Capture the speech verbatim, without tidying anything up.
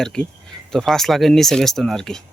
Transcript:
আর কি। তো পাঁচ লাখের নিচে ব্যস্ত না আর কি।